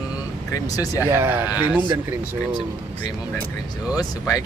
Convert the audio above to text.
Krimsus ya. Ya, Krimum dan Krimsus. Krimum dan Krimsus supaya